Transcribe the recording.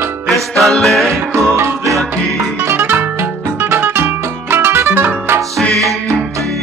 Está lejos de aquí. Sin ti.